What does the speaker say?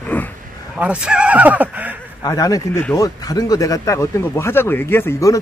알았어요. 아, 나는 근데 너 다른 거 내가 딱 어떤 거 뭐 하자고 얘기해서 이거는.